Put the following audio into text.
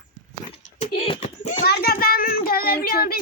Bu arada ben bunu dövebiliyorum.